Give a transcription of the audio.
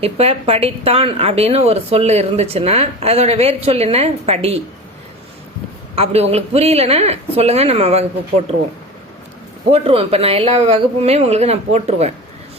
இப்போ படித்தான் அப்படின்னு ஒரு சொல் இருந்துச்சுன்னா அதோட வேர்ச்சொல் என்ன? படி. அப்படி உங்களுக்கு புரியலன்னா சொல்லுங்கள், நம்ம வகுப்பு போட்டுருவோம். இப்போ நான் எல்லா வகுப்புமே உங்களுக்கு நான் போட்டுருவேன்.